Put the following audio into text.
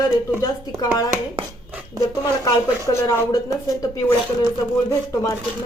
आहे तो जास्ती काळा आहे. जर तुम्हाला काळपट कलर आवडत नसेल तर पिवळ्या कलरचा गूळ भेटतो मार्केटमध्ये.